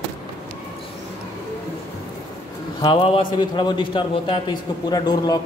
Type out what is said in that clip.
हवा हवा से भी थोड़ा बहुत डिस्टर्ब होता है तो इसको पूरा डोर लॉक।